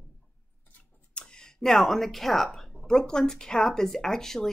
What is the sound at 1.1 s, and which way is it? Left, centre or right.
A woman's voice, centre.